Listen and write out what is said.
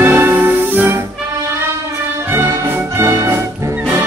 (no speech)